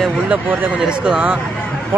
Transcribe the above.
உள்ளே போகிறதே கொஞ்சம் ரிஸ்க்கு தான்.